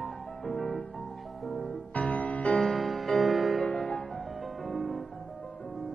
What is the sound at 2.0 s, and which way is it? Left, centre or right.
Music, left.